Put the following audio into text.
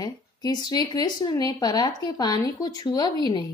कि श्री कृष्ण ने परात के पानी को छुआ भी नहीं।